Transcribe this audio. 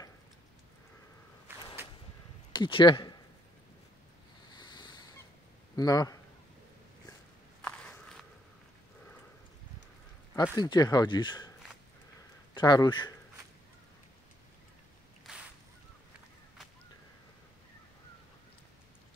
Kicie. No. A ty gdzie chodzisz? Czaruś.